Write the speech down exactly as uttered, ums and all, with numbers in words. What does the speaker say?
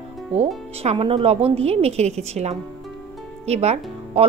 ও সামান্য লবণ দিয়ে মেখে রেখেছিলাম। এবার অল্প।